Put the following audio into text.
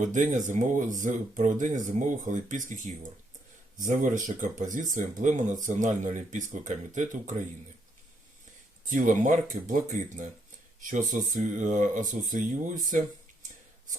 Проведення зимових Олімпійських ігор. Завершує композицію емблема Національного олімпійського комітету України. Тіло марки блакитне, що асоціюється з